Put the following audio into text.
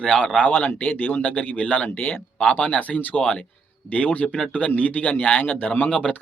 రావాలంటే, దేవుని దగ్గరికి వెళ్ళాలంటే పాపాన్ని అసహించుకోవాలి. దేవుడు చెప్పినట్టుగా నీతిగా, న్యాయంగా, ధర్మంగా బ్రతకాలి.